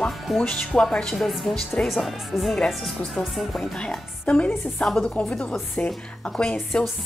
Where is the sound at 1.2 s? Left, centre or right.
Centre.